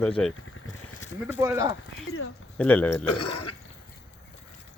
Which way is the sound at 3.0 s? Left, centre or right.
Left.